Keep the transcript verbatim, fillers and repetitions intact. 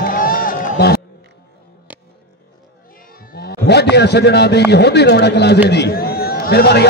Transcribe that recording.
वाडियां सजना दी होंदी रौनक लाजे दी। मेहरबानी।